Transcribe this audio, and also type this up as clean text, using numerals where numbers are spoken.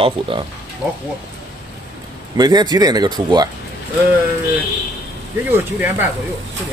老虎的。老虎。每天几点那个出锅啊？也就9点半左右，10点。